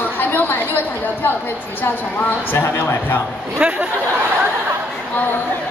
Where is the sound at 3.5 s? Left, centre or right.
Right.